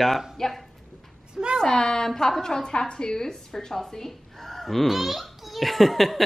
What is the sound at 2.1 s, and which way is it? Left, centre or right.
Speech, centre.